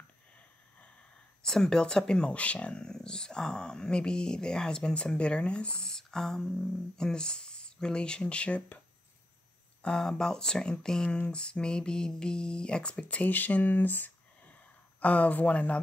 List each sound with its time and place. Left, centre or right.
1.4 s speech: centre
9.8 s speech: centre